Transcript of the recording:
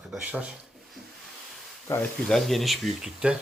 Arkadaşlar. Gayet güzel, geniş büyüklükte.